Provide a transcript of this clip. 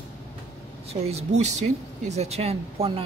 So it's boosting, it's a 10.9.